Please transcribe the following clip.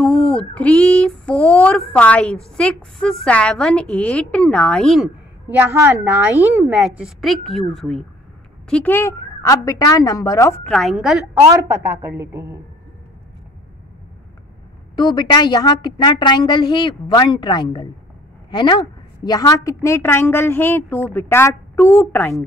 2 3 4 5 6 7 8 9, यहाँ 9 match stick use हुई। ठीक है, अब बेटा number of triangle और पता कर लेते हैं। तो बेटा यहाँ कितना ट्राइंगल है, 1 ट्राइंगल है ना। यहाँ कितने ट्राइंगल हैं, तो बेटा 2 ट्राइंगल।